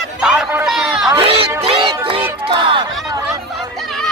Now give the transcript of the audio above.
তারপরে।